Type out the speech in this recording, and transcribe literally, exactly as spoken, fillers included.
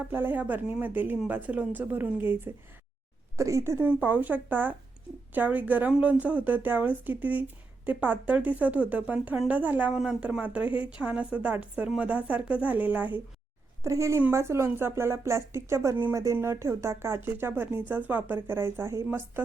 आपल्याला ह्या बरणीमध्ये लिंबाचं लोणचं भरून घ्यायचं. तर इथे तुम्ही पाहू शकता, ज्यावेळी गरम लोणचं होतं त्यावेळेस किती ते पातळ दिसत होतं, पण थंड झाल्यानंतर मात्र हे छान असं दाटसर मधासारखं झालेलं आहे. तर हे लिंबाचं लोणचं आपल्याला प्लॅस्टिकच्या बरणीमध्ये न ठेवता काचेच्या बरणीचाच वापर करायचा आहे. मस्त.